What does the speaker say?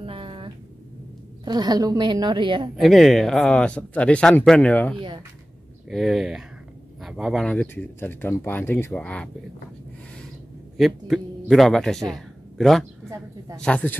Nah, terlalu menor ya. Ini tadi sunburn ya. Iya. Oke. Apa-apa nanti jadi daun pancing juga apik. Iki piro, Mbak Desi? Piro? 1 juta. 1.